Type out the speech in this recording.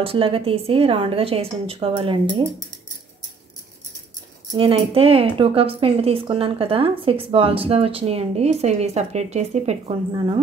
లాగా తీసి రౌండ్గా చేసి ఉంచుకోవాలండి. నేనైతే 2 కప్స్ పిండి తీసుకున్నాను కదా, 6 బాల్స్లో వచ్చినాయండి. సో ఇవి సపరేట్ చేసి పెట్టుకుంటున్నాను.